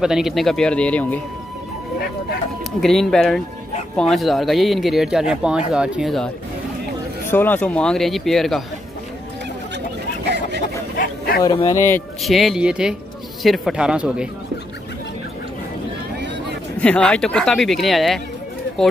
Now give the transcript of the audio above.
पता नहीं कितने का पेयर दे रहे होंगे। ग्रीन पैरेट 5000 का, यही इनके रेट चल रहे हैं, 5000 6000। 1600 मांग रहे हैं जी पेयर का। और मैंने 6 लिए थे सिर्फ 1800 के। आज तो कुत्ता भी बिकने आया है।